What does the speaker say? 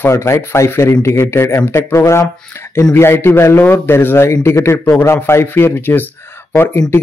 Right, 5-year integrated MTech program. In VIT Vellore, there is an integrated program 5-year, which is for